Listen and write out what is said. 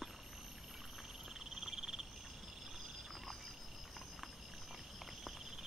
(no speech)